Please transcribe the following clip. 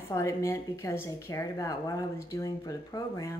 I thought it meant because they cared about what I was doing for the program.